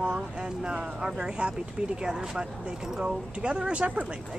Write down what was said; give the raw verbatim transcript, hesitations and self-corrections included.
And uh, are very happy to be together, but they can go together or separately. They